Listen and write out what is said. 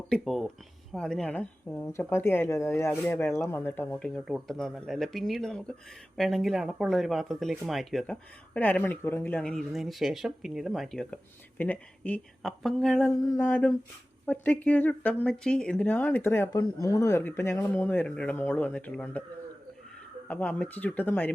ഒട്ടിപ്പോകും. അപ്പോൾ അതിനാണ് ചപ്പാത്തി ആയാലും അതായത് അതിലെ വെള്ളം വന്നിട്ട് അങ്ങോട്ടും ഇങ്ങോട്ടും ഒട്ടുന്നത് നല്ലതല്ല. പിന്നീട് നമുക്ക് വേണമെങ്കിൽ അടപ്പുള്ള ഒരു പാത്രത്തിലേക്ക് മാറ്റി വെക്കാം. ഒരു അരമണിക്കൂറെങ്കിലും അങ്ങനെ ഇരുന്നതിന് ശേഷം പിന്നീട് മാറ്റി വെക്കാം. പിന്നെ ഈ അപ്പങ്ങളെന്നാലും ഒറ്റയ്ക്ക് ചുട്ടമ്മച്ചി എന്തിനാണ് ഇത്രയും അപ്പം 3 പേർക്ക്? ഇപ്പം ഞങ്ങൾ 3 പേരുണ്ട് ഇവിടെ, മോള് വന്നിട്ടുള്ളുണ്ട്. അപ്പോൾ അമ്മച്ചി ചുട്ടത്.